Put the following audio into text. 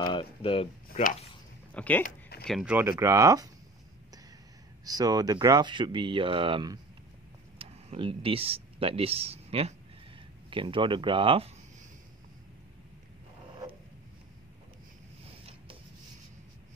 The graph. Okay, you can draw the graph. So the graph should be this, like this. Yeah, you can draw the graph.